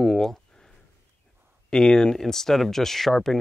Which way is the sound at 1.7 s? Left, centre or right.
Centre.